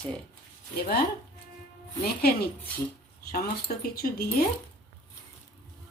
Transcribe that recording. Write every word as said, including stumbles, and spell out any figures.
এবার মেখে নিচ্ছি সমস্ত কিছু দিয়ে।